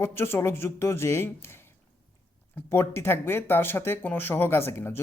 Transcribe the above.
চলকযুক্ত যেই পদটি থাকবে তার সাথে কোনো সহগ আছে কিনা।